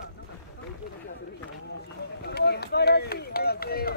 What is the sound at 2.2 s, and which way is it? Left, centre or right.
Run, left.